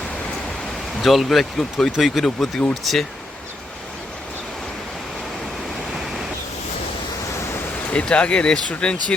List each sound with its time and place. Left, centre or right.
1.0 s speech: centre
7.9 s speech: left